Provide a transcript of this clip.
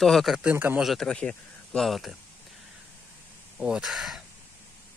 Того картинка може трохи плавати. От.